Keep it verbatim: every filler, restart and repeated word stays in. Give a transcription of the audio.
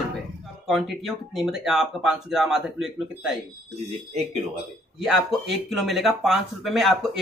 रुपए। क्वान्टिटी हो कितनी, मतलब आपका पाँच सौ ग्राम, आधा किलो, एक किलो कितना है? जी जी, एक किलो का भी। ये आपको एक किलो मिलेगा पाँच सौ रुपए में। आपको।